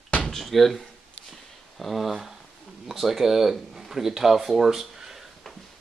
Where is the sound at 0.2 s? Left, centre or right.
Centre.